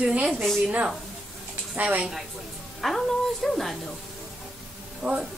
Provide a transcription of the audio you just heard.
Two hands, maybe no. Nightwing. I don't know. I still not know. What?